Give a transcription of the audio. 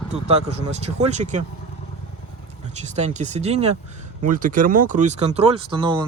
Тут також у нас чехольчики, чистенькі сидіння, мультикермо, круїз-контроль, встановлений.